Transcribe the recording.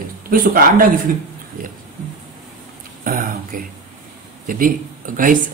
Tapi suka ada gitu. Ya. Ah, oke. Jadi guys,